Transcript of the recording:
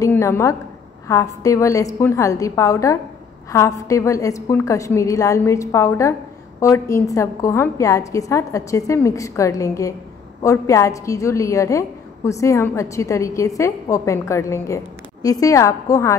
नमक, half table spoon हल्दी powder, half table spoon Kashmiri लाल मिर्च पाउडर और इन सब को हम प्याज के साथ अच्छे से मिक्स कर लेंगे। और प्याज की जो लेयर है उसे हम अच्छी तरीके से ओपन कर लेंगे। इसे आपको हाथ